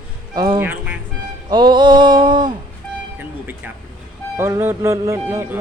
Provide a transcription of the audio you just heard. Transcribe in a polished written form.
เออ ยาวลงมาสิ โอ้ โอ้ ฉันบูไปจับ โอ้ เลิศ เลิศ เลิศ เลิศ